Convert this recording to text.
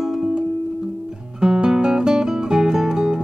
(no speech)